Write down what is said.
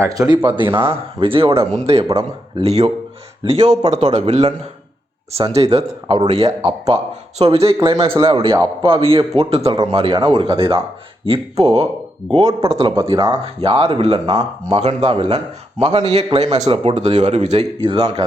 Actually பார்த்தீங்கன்னா விஜயோட முந்தைய படம் லியோ. லியோ படத்தோட வில்லன் சஞ்சய் தத் அவருடைய அப்பா. ஸோ விஜய் கிளைமேக்ஸில் அவருடைய அப்பாவையே போட்டு தள்ளுற மாதிரியான ஒரு கதை தான். இப்போது கோட் படத்தில் பார்த்தீங்கன்னா யார் வில்லன்னா மகன் தான் வில்லன். மகனையே கிளைமேக்ஸில் போட்டு தள்ளுவார் விஜய். இதுதான் கதை.